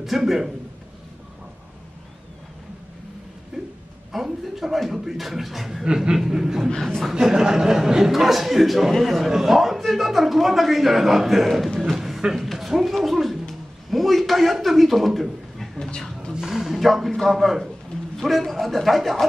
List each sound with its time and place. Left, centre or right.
0.0 s a man's voice: centre
3.5 s a sound: centre
4.1 s a man's voice: centre
5.9 s a man's voice: centre
11.9 s a sound: centre
16.3 s a man's voice: centre
16.7 s a man's voice: centre